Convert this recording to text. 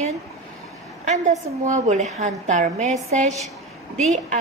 Anda semua boleh hantar mesej di.